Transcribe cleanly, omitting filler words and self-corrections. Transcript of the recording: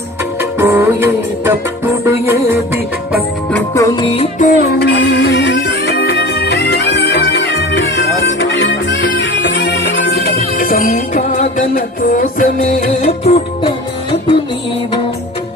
పోయేటప్పుడు ఏది పట్టుకొని పోవు. సంపాదన కోసమే పుట్టలేదు నీవు.